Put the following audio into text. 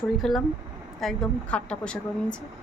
সরিয়ে ফেললাম, একদম খাটটা পরিষ্কার করে নিয়েছি।